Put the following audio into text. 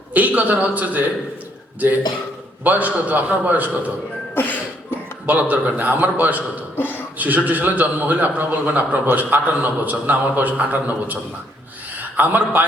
এই কথাটা হচ্ছে যে বয়স কত, আপনার বয়স কত বলার দরকার নেই, আমার বয়স কত। 66 সালে জন্ম হলে আপনারা বলবেন আপনার বয়স 58 বছর। না, আমার বয়স 58 বছর না, আমার।